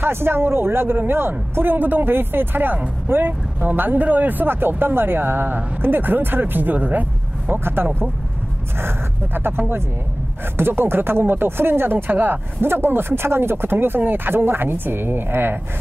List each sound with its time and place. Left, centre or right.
0.0 s speech: right
7.6 s speech: right